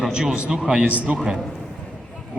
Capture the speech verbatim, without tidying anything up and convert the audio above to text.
Narodziło z ducha, jest duchem.